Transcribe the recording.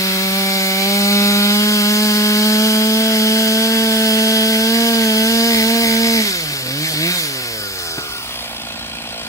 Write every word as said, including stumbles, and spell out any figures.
(no speech)